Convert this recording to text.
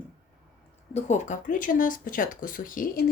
Духовка включена, спочатку сухі.